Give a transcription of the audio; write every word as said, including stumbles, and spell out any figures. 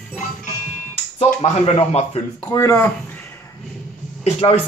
So, machen wir nochmal fünf Grüne. Ich glaube, ich